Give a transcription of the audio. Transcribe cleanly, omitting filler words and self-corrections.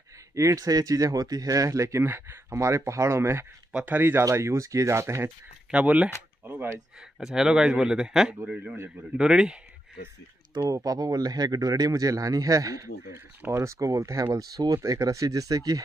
ईंट से ये चीज़ें होती है, लेकिन हमारे पहाड़ों में पत्थर ही ज़्यादा यूज़ किए जाते हैं। क्या बोल रहे? Hello guys. अच्छा हेलो गाइस बोल रहे थे, हैं? डोरेड़ी। तो पापा बोल रहे हैं कि डोरेड़ी मुझे लानी है, और उसको बोलते हैं बलसूत, एक रस्सी जिससे कि।